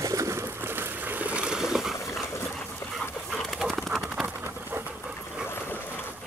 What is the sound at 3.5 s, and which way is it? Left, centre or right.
Bird, centre.